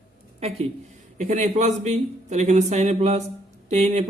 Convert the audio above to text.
একই, এখানে এ plus B, তাহলে এখানে sine A plus tan A।